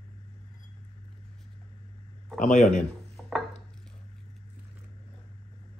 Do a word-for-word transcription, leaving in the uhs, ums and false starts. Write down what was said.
And my onion.